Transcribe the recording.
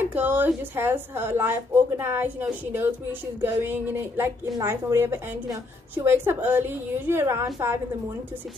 Girl just has her life organized, you know, she knows where she's going, you know, like in life or whatever, and you know, she wakes up early, usually around 5 in the morning to 6.